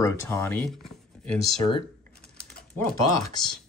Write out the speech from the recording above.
Ohtani insert. What a box.